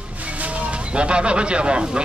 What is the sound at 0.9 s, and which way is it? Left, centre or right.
A man's voice, right.